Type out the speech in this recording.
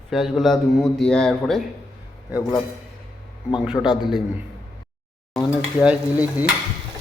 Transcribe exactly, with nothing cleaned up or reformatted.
পেঁয়াজগুলা দিমু, দিয়া এরপরে এগুলা মাংসটা দিলাম। মানে পেঁয়াজ দিলেছি।